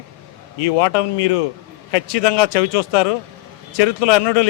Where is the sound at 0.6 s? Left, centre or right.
Left.